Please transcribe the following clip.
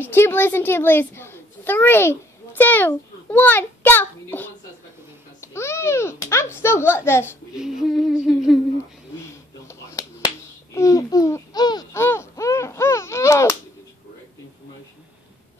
Two blues and two blues. 3, 2, 1, go. I'm so good at this.